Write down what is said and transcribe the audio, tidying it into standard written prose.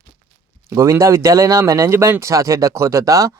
ગોવિંદા વિદ્યાલયના મેનેજમેન્ટ સાથે ડખ્ખો થતાં.